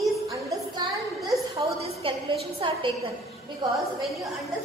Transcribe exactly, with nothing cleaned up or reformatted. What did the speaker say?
Please understand this, how these calculations are taken, because when you understand